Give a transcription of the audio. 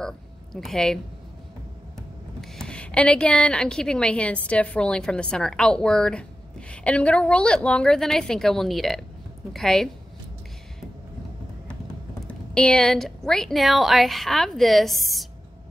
Okay. And again, I'm keeping my hand stiff, rolling from the center outward. And I'm going to roll it longer than I think I will need it. Okay. And right now I have this